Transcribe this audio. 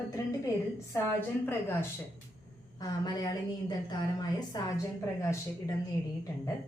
32 പേരിൽ സാജൻ പ്രകാശ്, മലയാളി നീന്തൽ താരമായ സാജൻ പ്രകാശ് ഇടം നേടിയിട്ടുണ്ട്.